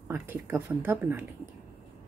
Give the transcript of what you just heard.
आखिर का फंदा बना लेंगे।